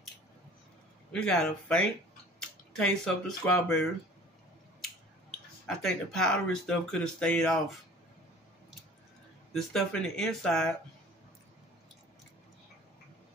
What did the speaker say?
We got a faint taste of the strawberry. I think the powdery stuff could have stayed off. The stuff in the inside.